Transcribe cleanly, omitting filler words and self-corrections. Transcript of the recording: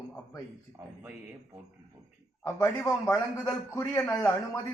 அவ்வை சித்தனே. அவ்வையே போற்றி போற்றி. அவ்வடிவம் வழங்குதற்குரிய நல்ல அனுமதி.